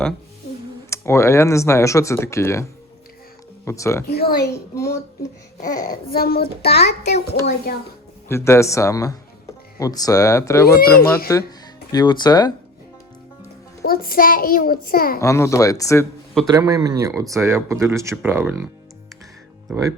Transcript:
Так? Ой, а я не знаю, що це таке є? Оце. Йой, замотати одяг. І де саме? Оце треба тримати. І оце? Оце і оце. А ну давай, це потримай мені оце, я подивлюсь, чи правильно. Давай.